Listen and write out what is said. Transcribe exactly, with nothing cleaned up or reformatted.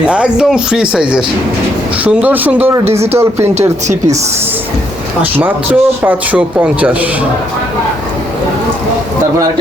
একদম ফ্রি সাইজের সুন্দর সুন্দর ডিজিটাল প্রিন্টের থ্রি পিস, মাত্র পাঁচশো পঞ্চাশ। তারপর আরেকটা।